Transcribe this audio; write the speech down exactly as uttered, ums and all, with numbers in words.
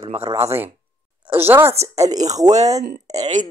المغرب العظيم. جرت الإخوان.